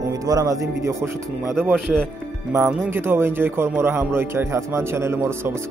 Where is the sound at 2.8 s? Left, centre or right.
Right.